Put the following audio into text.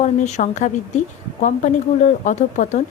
কর্মের সংখ্যা বৃদ্ধি, কোম্পানিগুলোর অধঃপতন।